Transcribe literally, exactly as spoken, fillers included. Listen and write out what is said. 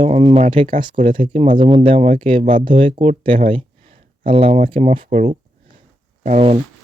আমি মাঠে কাজ করে থাকি, মাঝে মধ্যে আমাকে বাধ্য হয়ে করতে হয়। আল্লাহ আমাকে মাফ করুক, কারণ।